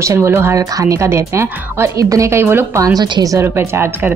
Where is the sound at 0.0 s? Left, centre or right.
Right.